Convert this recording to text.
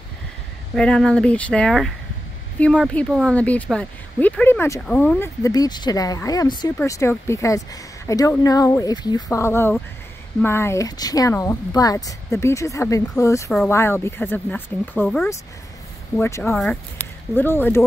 Right out on the beach there. A few more people on the beach, but we pretty much own the beach today. I am super stoked because I don't know if you follow my channel, but the beaches have been closed for a while because of nesting plovers, which are little adorable.